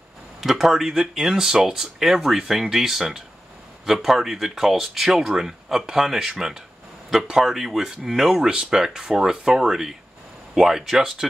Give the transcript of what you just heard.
The party that insults everything decent. The party that calls children a punishment. The party with no respect for authority. Why, just